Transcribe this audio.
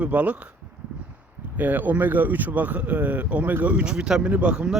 Bir balık. Omega 3 vitamini bakımından.